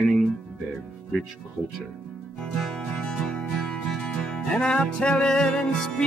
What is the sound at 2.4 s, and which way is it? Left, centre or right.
Music, centre.